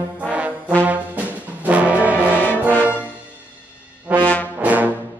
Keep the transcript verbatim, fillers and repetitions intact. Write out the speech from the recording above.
(no speech)